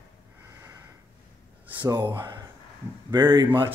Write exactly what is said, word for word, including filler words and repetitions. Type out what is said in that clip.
So very much.